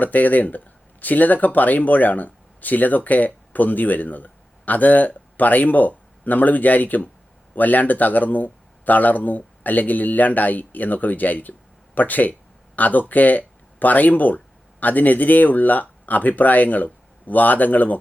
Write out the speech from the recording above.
പ്രത്യേകതയുണ്ട്. ചിലതൊക്കെ പറയുമ്പോഴാണ് ചിലതൊക്കെ പൊന്തി വരുന്നത്. അത് പറയുമ്പോൾ നമ്മൾ വിചാരിക്കും വല്ലാണ്ട് തകർന്നു, തളർന്നു, അല്ലെങ്കിൽ ഇല്ലാണ്ടായി എന്നൊക്കെ വിചാരിക്കും. പക്ഷേ അതൊക്കെ പറയുമ്പോൾ അതിനെതിരെയുള്ള അഭിപ്രായങ്ങളും വാദങ്ങളുമൊക്കെ.